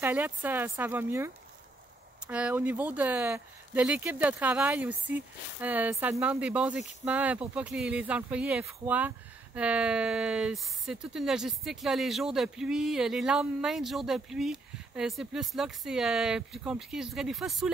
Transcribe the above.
Palettes, ça va mieux. Au niveau de l'équipe de travail aussi, ça demande des bons équipements pour pas que les employés aient froid. C'est toute une logistique, là, les jours de pluie, les lendemains de jours de pluie, c'est plus là que c'est plus compliqué. Je dirais des fois sous